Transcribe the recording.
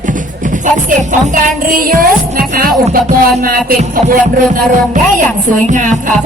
คอนเซ็ปต์ของการ reuse นะคะ อุปกรณ์มาเป็นขบวนรณรงค์ได้อย่างสวยงามค่ะ